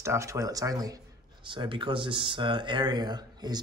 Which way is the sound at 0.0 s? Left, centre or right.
Centre.